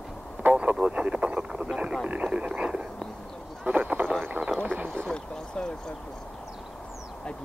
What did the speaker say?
Полоса 24, посадка разрешили, 474. Взлетайте предварительно. Осень, все, это как бы.